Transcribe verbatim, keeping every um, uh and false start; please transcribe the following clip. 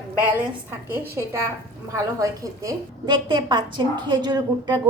Balance থাকে, সেটা ভালো হয় খেতে। দেখতে পাচ্ছেন খেজুর গুড়টা।